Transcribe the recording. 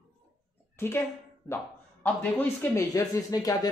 ठीक है ना। अब देखो इसके मेजर्स इसने क्या दे।